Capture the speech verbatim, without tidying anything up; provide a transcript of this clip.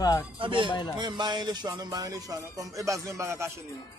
Abe, mwen mbayen le chwa non, mbayen le chwa non. Kom e baz mwen baga kache ni.